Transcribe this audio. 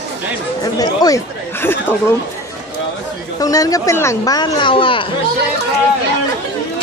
โอ้ย ตกหลุม ตรงนั้นก็เป็นหลังบ้านเราอ่ะ